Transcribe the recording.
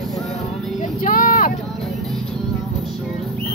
Good job.